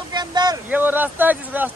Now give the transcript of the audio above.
के अंदर। ये वो रास्ता है जिस रास्ते।